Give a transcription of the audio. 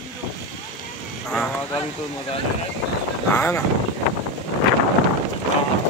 हाँ। हवा का भी कोई मजा नहीं है। हाँ ना।